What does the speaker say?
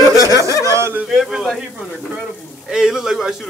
Small as fuck. It feels like he from The Incredibles. Hey, it look like I shoot.